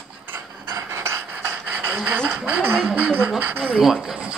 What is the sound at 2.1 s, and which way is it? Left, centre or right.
Speech, right.